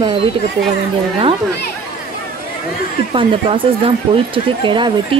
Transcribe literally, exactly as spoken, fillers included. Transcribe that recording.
வீட்டுக்கு போக வேண்டியது தான். இப்போ அந்த ப்ராசஸ் தான் போயிட்டுருக்கு. கெடா வெட்டி.